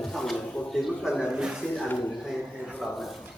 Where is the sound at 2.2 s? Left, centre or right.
Centre.